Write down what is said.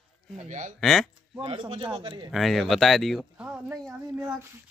नहीं। हैं? वो हम समझा रहे हैं। हाँ, ये बता दियो। हाँ नहीं, अभी मेरा।